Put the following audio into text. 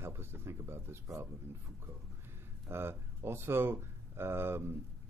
Help us to think about this problem in Foucault. Also,